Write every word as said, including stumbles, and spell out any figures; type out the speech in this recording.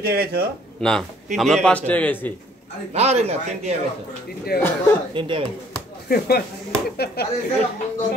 না, আমরা পাঁচ টাকা গেছি। না রে না, তিন টাকা গেছে, তিন টাকা গেছে।